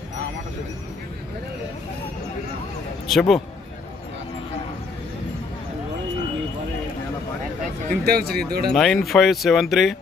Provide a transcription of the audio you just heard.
చెప్పు. 9573.